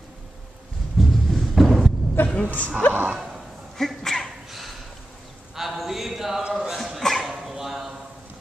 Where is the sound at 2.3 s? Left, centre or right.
Left.